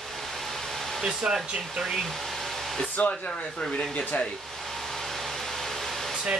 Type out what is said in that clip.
It's not Gen 3. It's still at Gen 3. We didn't get Teddy. Teddy.